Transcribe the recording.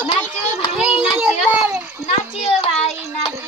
नाच्यो भाइ नाच्यो, नाच्यो भाइ नाच्यो।